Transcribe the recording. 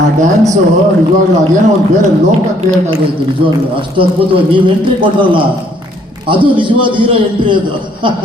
ಆ ಡ್ಯಾನ್ಸು ನಿಜವಾಗ್ಲೂ ಅದೇನೋ ಒಂದು ಬೇರೆ ಲೋಕ ಕ್ರಿಯೇಟ್ ಆಗೋಯ್ತು ನಿಜವಾಗ್ಲೂ. ಅಷ್ಟು ಅದ್ಭುತವಾಗಿ ನೀವು ಎಂಟ್ರಿ ಕೊಟ್ರಲ್ಲ, ಅದು ನಿಜವಾದ ಹೀರೋ ಎಂಟ್ರಿ ಅದು.